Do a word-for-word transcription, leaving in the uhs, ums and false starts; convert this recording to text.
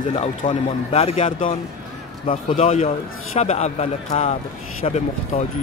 اوطانمان برگردان و خدایا شب اول قبر، شب محتاجی.